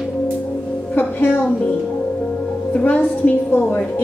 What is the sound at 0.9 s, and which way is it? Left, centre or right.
Music, left.